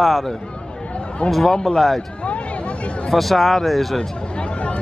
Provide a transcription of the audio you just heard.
Ons wanbeleid. Façade is het.